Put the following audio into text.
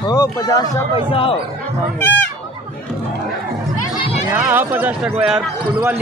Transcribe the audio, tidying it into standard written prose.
ओ 50 टका पैसा हो यहाँ आओ 50 टका यार फुलवा।